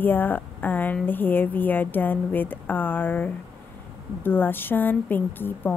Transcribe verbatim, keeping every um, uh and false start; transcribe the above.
Yeah, and here we are done with our blush on pinky.